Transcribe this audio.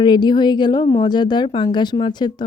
Ready হয়ে গেল মজাদার পাঙ্গাস মাছের।